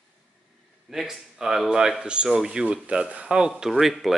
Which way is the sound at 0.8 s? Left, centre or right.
Centre.